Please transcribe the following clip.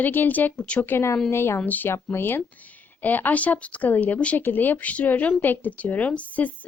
Gelecek. Bu çok önemli. Yanlış yapmayın. Ahşap tutkalıyla bu şekilde yapıştırıyorum. Bekletiyorum. Siz